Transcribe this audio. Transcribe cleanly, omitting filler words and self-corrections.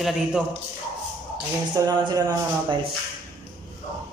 Sila dito. Nag-install naman sila ng ano, tiles.